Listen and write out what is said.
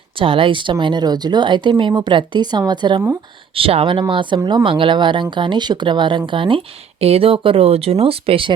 చాలా ఇష్టమైన రోజులు. అయితే మేము ప్రతి సంవత్సరము శ్రావణ మాసంలో మంగళవారం కానీ శుక్రవారం కానీ ఏదో ఒక రోజును స్పెషల్.